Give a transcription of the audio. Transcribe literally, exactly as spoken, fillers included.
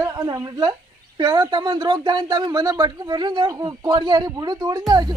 અને એટલે પેલા તમને રોગ થાય ને તમે મને બટકું ભરશો ને તો કોરિયારી ભૂડું તોડી નાખશો.